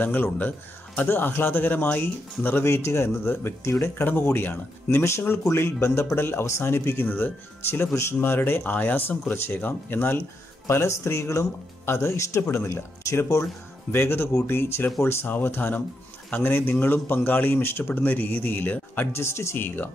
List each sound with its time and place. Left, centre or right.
0.0 s speech: left
2.6 s speech: left
5.5 s speech: left
10.7 s speech: left
19.1 s speech: left